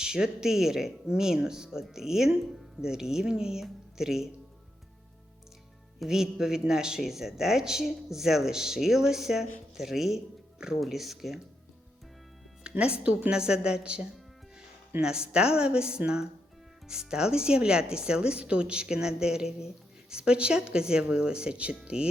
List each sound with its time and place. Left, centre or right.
0.0 s speech: centre
6.0 s speech: centre
12.8 s speech: centre